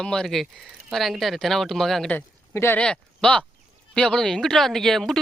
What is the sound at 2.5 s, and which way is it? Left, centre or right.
Speech, left.